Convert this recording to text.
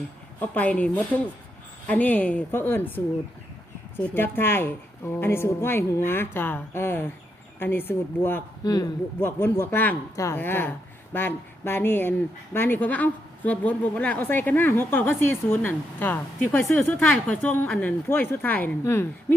เอาไปนี่หมดทุกอันนี้เขาเอิ้นสูตรจับท้าย โอ้ อันนี้สูตรง่อยหัว จ้า เออ อันนี้สูตรบวก อืม บวกบนบวกล่าง จ้า เออ จ้า บ้านนี้อันบ้านนี้คนว่าเอ้าสูตรบนบวกล่างเอาใส่กันหน้า69กับ40นั่น จ้า ที่ค่อยซื้อสุดท้ายค่อยส่งอันนั้นพ่วยสุดท้ายนั่น อืม มี